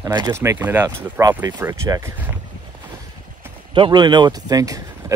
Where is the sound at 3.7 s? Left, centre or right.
Right.